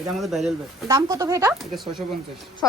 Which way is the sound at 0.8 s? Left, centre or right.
Centre.